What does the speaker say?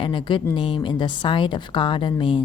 And a good name in the sight of God and man.